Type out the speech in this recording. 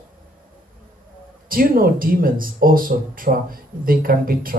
Do you know demons also they can be